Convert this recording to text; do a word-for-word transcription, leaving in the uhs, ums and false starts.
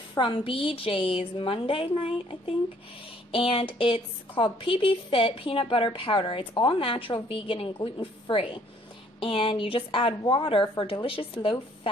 From B J's Monday night, I think. And it's called P B Fit Peanut Butter Powder. It's all natural, vegan, and gluten-free. And you just add water for delicious low-fat.